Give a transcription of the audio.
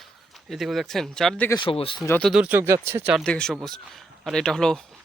এদিকে দেখছেন চারদিকে সবুজ, যত দূর চোখ যাচ্ছে চারদিকে সবুজ। আর এটা হলো